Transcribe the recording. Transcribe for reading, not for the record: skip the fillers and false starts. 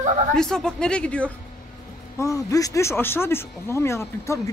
Nisa bak nereye gidiyor? Aa, düş düş aşağı düş. Allah'ım yarabbim tam.